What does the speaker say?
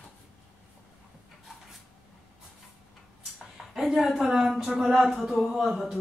Egyáltalán csak a látható-hallható.